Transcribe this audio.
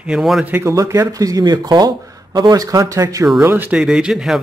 and want to take a look at it, please give me a call. Otherwise, contact your real estate agent. Have